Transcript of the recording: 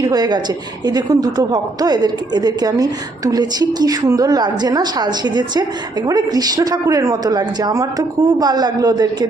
হয়ে গেছে। এই দেখুন দুটো ভক্ত, এদেরকে আমি তুলেছি, কি সুন্দর লাগছে না, সেজেছে, একবারে কৃষ্ণ ঠাকুরের মতো লাগছে। আমার তো খুব ভালো লাগলো ওদেরকে।